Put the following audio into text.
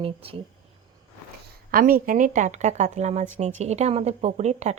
নিচ্ছি। আমি এখানে টাটকা কাতলা মাছ নিয়েছি, এটা আমাদের পুকুরের টাটকা।